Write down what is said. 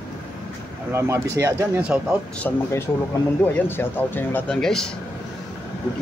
Ano lang mga Bisaya dyan, yan, shout out. Saan man kayo sulok ng mundo, ayan, shout out sa inyong lahat guys. Good.